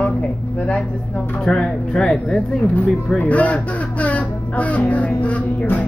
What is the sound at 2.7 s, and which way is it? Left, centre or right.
Speech, left.